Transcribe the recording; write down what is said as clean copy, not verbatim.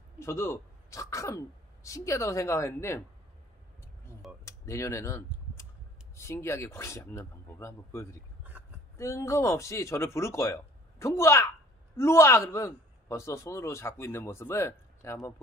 저도 참 신기하다고 생각했는데 내년에는 신기하게 고기 잡는 방법을 한번 보여드릴게요. 뜬금없이 저를 부를 거예요. 경구아! 일로와! 그러면 벌써 손으로 잡고 있는 모습을 제가 한번.